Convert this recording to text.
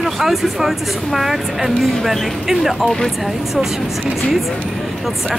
Nog outfitfoto's gemaakt en nu ben ik in de Albert Heijn, zoals je misschien ziet. Dat is echt